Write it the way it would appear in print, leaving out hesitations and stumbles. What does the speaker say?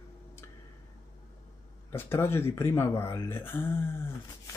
La strage di Primavalle. Ah.